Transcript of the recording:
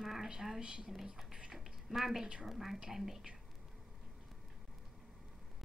Maar zijn huis zit een beetje goed verstopt. Maar een beetje hoor, maar een klein beetje.